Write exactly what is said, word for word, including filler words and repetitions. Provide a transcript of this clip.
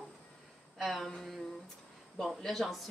Euh, bon, là, j'en suis.